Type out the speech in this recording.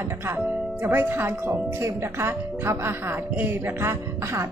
นะคะ จะไม่ทานของเค็มนะคะทำอาหารเองนะคะ อาหาร